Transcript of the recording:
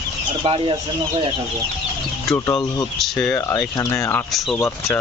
আর বাড়ি আছে 1000। টোটাল হচ্ছে এখানে 800 বাচ্চা।